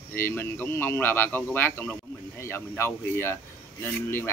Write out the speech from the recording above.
Thì mình cũng mong là bà con cô bác cộng đồng của mình thấy vợ mình đâu thì nên liên lạc.